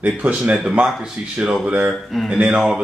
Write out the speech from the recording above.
They pushing that democracy shit over there, and then all of a